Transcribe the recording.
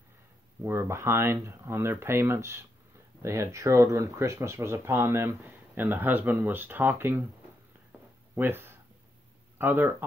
were behind on their payments. They had children. Christmas was upon them, and the husband was talking with other